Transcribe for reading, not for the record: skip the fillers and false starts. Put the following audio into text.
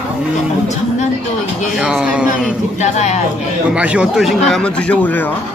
엄청난 또 이게 야. 설명이 뒤따라야 돼. 맛이 어떠신가요? 한번 드셔보세요.